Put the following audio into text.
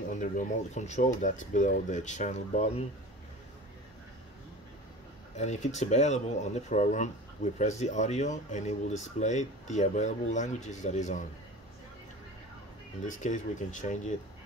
On the remote control that's below the channel button, and if it's available on the program, we press the audio and it will display the available languages that is on. In this case, we can change it.